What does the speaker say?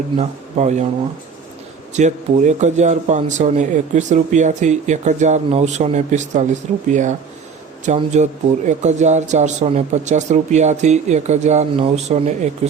ના ભાવ જાણવા. જેતપુર 1521 રૂપિયાથી 1945 રૂપિયા. જામજોધપુર 1450 રૂપિયાથી 1921.